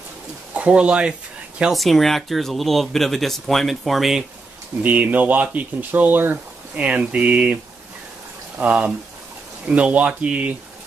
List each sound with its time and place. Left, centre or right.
0.6 s speech: right
1.7 s speech: centre
4.8 s speech: right
6.8 s speech: right
8.5 s speech: right